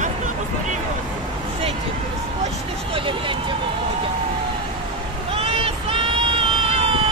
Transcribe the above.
Автобус привез. С этих, с почты, что ли, гляньте, выходят.